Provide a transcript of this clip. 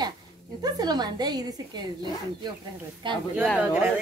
Entonces lo mandé y dice que le sintió refrescante. Yo lo agradezco.